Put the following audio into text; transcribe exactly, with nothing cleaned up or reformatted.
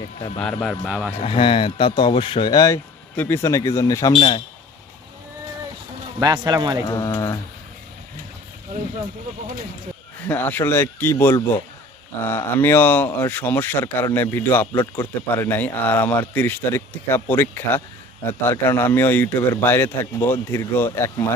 একটা বারবার ভাব আসে তো। হ্যাঁ, তা তো অবশ্যই। এই তুই পিছনে কি জন্য, সামনে আয়। ভাই আসসালামু আলাইকুম। আহ, আসলে কি বলবো, আহ, আমিও সমস্যার কারণে ভিডিও আপলোড করতে পারি নাই। আর আমার তিরিশ তারিখ থেকে পরীক্ষা, আহ, তার কারণে আমিও ইউটিউবের বাইরে থাকবো দীর্ঘ এক মাস।